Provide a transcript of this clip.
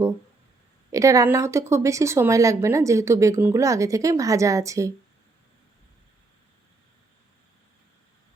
এটা রান্না হতে খুব বেশি সময় লাগবে না, যেহেতু বেগুনগুলো আগে থেকেই ভাজা আছে।